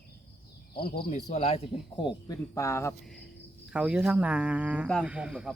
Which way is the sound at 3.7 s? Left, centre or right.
Centre.